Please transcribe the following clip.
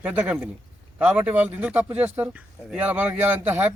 పెద్ద కంపెనీ కాబట్టి వాళ్ళు ఎందుకు తప్పు చేస్తారు? ఇవాళ మనకి ఇవాళ ఎంత హ్యాపీ.